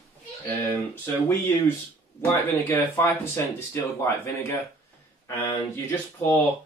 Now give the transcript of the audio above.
So we use white vinegar, 5% distilled white vinegar, and you just pour